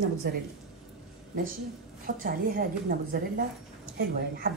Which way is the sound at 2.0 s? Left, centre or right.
Right.